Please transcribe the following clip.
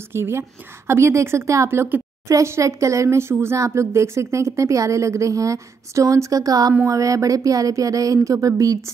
की हुई है। अब ये देख सकते हैं आप लोग fresh red colour में शूज़ हैं, आप लोग देख सकते हैं कितने प्यारे लग रहे हैं। स्टोन्स का काम हुआ हुआ है, बड़े प्यारे प्यारे इनके ऊपर बीड्स।